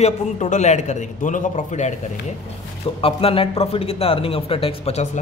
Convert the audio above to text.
अपन total add कर देंगे, दोनों का प्रॉफिट ऐड करेंगे तो अपना नेट प्रॉफिट कितना, earning after tax 50 lakh.